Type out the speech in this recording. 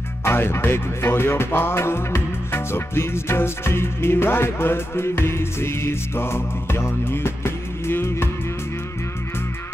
I am begging for your pardon, so please just treat me right. But release Scorpion, you kill you.